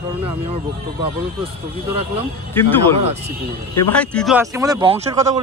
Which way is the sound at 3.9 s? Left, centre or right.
Centre.